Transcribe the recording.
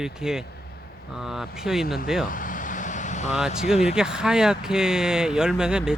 이렇게 피어 있는데요. 지금 이렇게 하얗게 열매가.